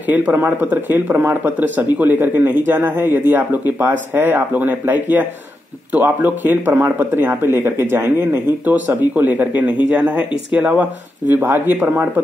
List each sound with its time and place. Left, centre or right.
0.0 s a man's voice: right